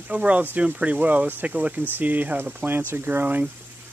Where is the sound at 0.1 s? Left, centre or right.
Right.